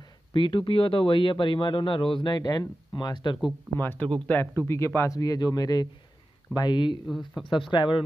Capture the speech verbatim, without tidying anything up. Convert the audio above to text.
P to P हो तो वही है Primadonna, Rose Knight and Master Cook. Master Cook तो F two P के पास भी है, जो मेरे भाई सब्सक्राइबर।